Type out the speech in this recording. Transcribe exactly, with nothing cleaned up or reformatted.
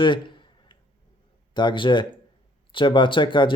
Także trzeba czekać.